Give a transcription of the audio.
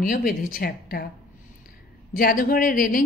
বেঁধেছে একটা। জাদুঘরের রেলিং।